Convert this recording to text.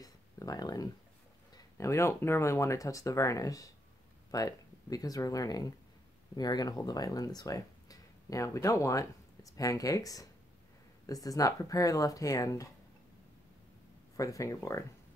The violin. Now we don't normally want to touch the varnish, but because we're learning, we are going to hold the violin this way. Now what we don't want is pancakes. This does not prepare the left hand for the fingerboard.